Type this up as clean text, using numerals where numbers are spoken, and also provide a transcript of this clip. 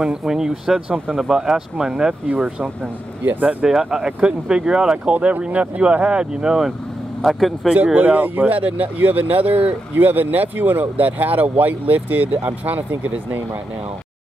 When you said something about ask my nephew or something, that day, I couldn't figure out. I called every nephew I had, you know, and I couldn't figure it out. You have a nephew that had a white lifted. I'm trying to think of his name right now.